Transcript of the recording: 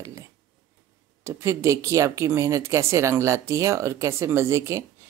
लें। तो फिर देखिए आपकी मेहनत कैसे रंग लाती है और कैसे मज़े के।